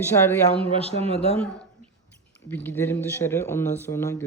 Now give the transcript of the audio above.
Dışarıda yağmur başlamadan bir gidelim dışarı. Ondan sonra.